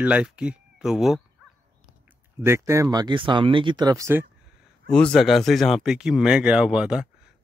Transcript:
Life की, तो वो देखते हैं। बाकी सामने की तरफ से उस जगह से जहाँ पे कि मैं गया हुआ था।